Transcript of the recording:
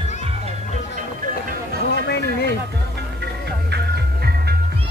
Oh, ini nih.